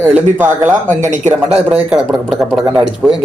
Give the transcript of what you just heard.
எழும்பி பார்க்கலாம் எங்கே நிற்கிற மாட்டா, அப்புறம் கடப்பட படக்க படக்கண்டு அடிச்சு போய்.